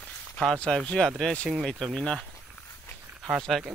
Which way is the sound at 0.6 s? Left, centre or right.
Centre.